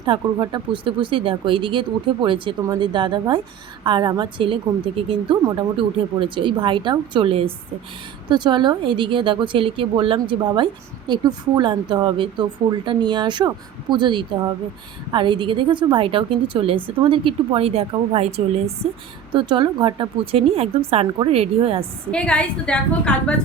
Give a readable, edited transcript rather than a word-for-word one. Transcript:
ঠাকুর ঘরটা পুষতে পুষতেই দেখো এইদিকে উঠে পড়েছে তোমাদের দাদা ভাই, আর আমার ছেলে ঘুম থেকে কিন্তু মোটামুটি উঠে পড়েছে, ওই ভাইটাও চলে এসছে। তো চলো এইদিকে দেখো ছেলেকে বললাম যে বাবাই একটু ফুল আনতে হবে, তো ফুলটা নিয়ে আসো, পুজো দিতে হবে। আর এইদিকে দেখেছো ভাইটাও কিন্তু চলে এসছে, তোমাদেরকে একটু পরেই দেখাবো ভাই চলে এসছে। তো চলো ঘরটা পুছে নিই, একদম স্নান করে রেডি হয়ে আসছি। হে গাইস, তো দেখো কাজ বাজ।